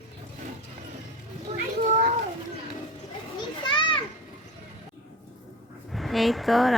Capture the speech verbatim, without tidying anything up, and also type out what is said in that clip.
এই তো।